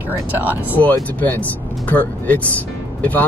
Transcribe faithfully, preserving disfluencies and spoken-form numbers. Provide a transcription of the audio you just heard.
Accurate to us. Well, it depends. It's if I'm.